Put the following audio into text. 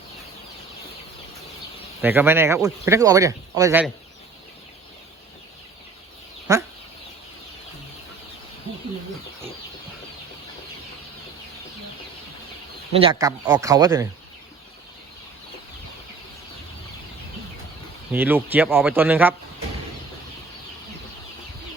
แต่ก็ไม่แน่ครับ อุ้ยพี่นักคือออกไปเนี่ยออกไปใส่เนี่ย ฮะ มันอยากกลับออกเขาวะเถอะเนี่ย มีลูกเจี๊ยบออกไปตัวหนึ่งครับ